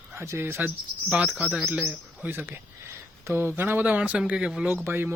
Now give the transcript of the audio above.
આજે ભાત ખાધા એટલે હોઈ શકે. તો ઘણા બધા માણસો એમ કહે કે વ્લોગ ભાઈ.